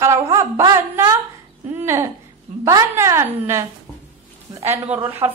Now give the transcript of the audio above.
نقراوها banane، banane. الآن نمروا الحرف.